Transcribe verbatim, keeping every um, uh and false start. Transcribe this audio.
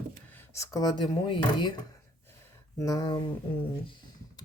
складемо її на.